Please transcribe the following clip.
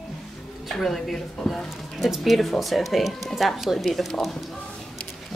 It's really beautiful though. It's beautiful, Sophie. It's absolutely beautiful.